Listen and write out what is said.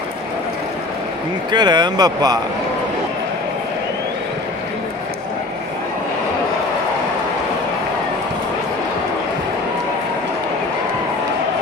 Caramba, pá!